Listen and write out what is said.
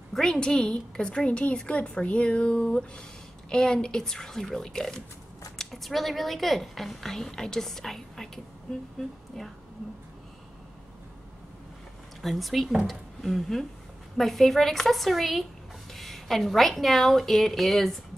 Green tea, because green tea is good for you. And it's really, really good. It's really, really good. And I could, yeah. Unsweetened. My favorite accessory. And right now it is